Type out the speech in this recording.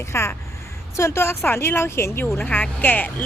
ค่ะ ส่วนตัวอักษรที่เราเขียนอยู่นะคะ แกะ